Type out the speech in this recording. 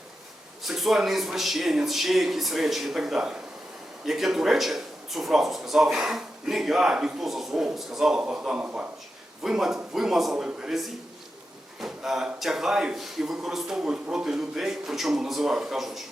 Сексуальний извращенец, ще якісь речі і так далі. Яке, до речі, цю фразу сказав не я, ніхто з Азову, сказала Богдана Бабіч. Вимазали в грязі, тягають і використовують проти людей, причому називають, кажуть, що